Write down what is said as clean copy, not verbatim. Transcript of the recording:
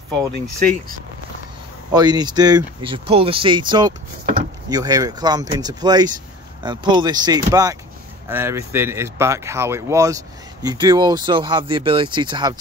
Folding seats. All you need to do is just pull the seat up, you'll hear it clamp into place, and pull this seat back, and everything is back how it was. You do also have the ability to have